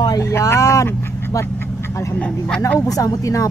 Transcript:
Ayan. But, alhamdulillah, naubos amo tinapay.